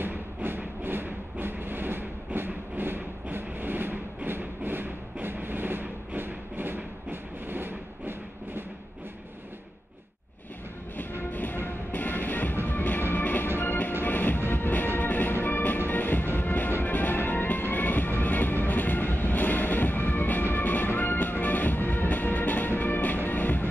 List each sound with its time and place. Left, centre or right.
0.0 s music: right
5.2 s a sound: right
11.3 s music: left